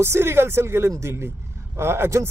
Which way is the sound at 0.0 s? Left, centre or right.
Right.